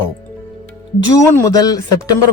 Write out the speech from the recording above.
June മുതൽ September.